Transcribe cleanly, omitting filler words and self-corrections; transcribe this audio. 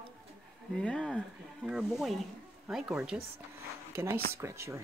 Yeah, you're a boy. Hi, gorgeous. Can I scratch your